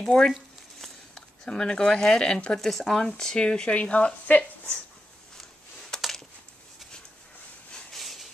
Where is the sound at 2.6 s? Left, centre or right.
Centre.